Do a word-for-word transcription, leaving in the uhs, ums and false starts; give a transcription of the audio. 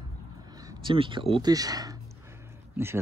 Ziemlich chaotisch. Ich werde